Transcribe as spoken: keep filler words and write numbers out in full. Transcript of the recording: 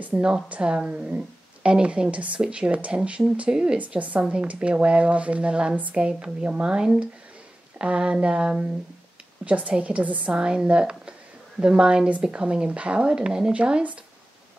It's not um, anything to switch your attention to. It's just something to be aware of in the landscape of your mind, and um, just take it as a sign that the mind is becoming empowered and energized.